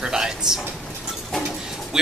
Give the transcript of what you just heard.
Provides.